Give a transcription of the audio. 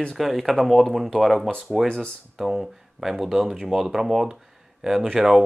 E cada modo monitora algumas coisas, então vai mudando de modo para modo. No geral,